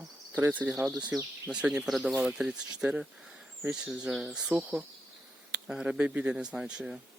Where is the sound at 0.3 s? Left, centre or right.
Right.